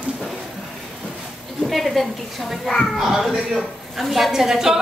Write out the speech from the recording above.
কেটে দেন কেক সবাই। আমি বাচ্চারা।